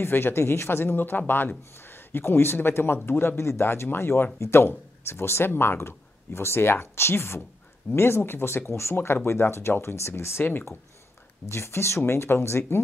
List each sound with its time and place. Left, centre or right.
0.0 s a man's voice: left
11.5 s speech: left